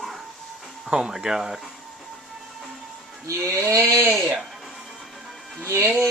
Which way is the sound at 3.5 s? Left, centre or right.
Right.